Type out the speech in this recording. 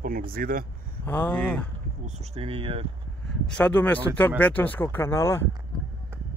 Zida i u suštini je Sad umesto tog betonskog kanala.